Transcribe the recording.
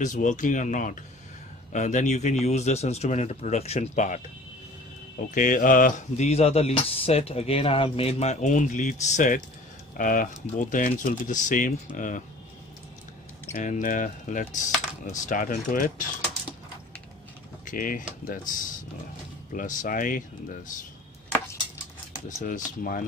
Is working or not, then you can use this instrument in the production part. Okay, these are the lead set. Again, I have made my own lead set. Both the ends will be the same, and let's start into it. Okay, that's plus I, this is minus.